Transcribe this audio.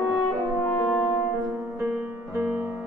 (no speech)